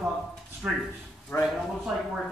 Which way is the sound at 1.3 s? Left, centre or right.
Left.